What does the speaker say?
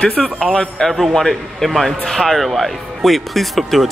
This is all I've ever wanted in my entire life. Wait, please flip through it.